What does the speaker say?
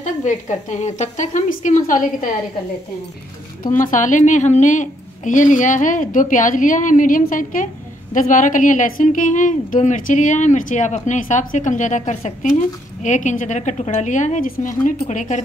तक वेट करते हैं, तब तक हम इसके मसाले की तैयारी कर लेते हैं। तो मसाले में हमने ये लिया है, 2 प्याज लिया है मीडियम साइज के, 10-12 कलियाँ लहसुन के हैं, 2 मिर्ची लिया है, मिर्ची आप अपने हिसाब से कम ज़्यादा कर सकते हैं। 1 इंच अदरक का टुकड़ा लिया है जिसमें हमने टुकड़े कर।